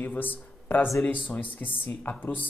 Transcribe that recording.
Para as eleições que se aproximam.